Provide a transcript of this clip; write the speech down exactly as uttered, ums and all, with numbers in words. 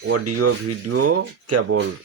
Audio video cable.